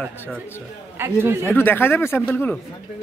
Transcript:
আচ্ছা আচ্ছা, একটু দেখা যাবে স্যাম্পলগুলো?